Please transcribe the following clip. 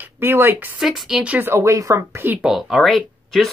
Be like 6 inches away from people, alright? Just